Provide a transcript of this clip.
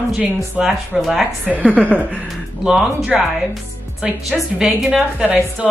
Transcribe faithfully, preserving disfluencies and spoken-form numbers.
Lounging slash relaxing. Long drives. It's like just vague enough that I still